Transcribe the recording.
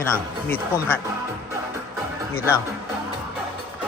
พี่น้องมีดคมครับ มีดแล้ว